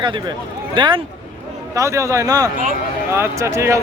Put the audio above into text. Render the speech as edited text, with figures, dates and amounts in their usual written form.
টাকা দিবে। দেন, তাও দেওয়া যায় না। আচ্ছা ঠিক আছে।